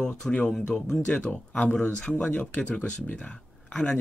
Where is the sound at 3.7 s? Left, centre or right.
Left.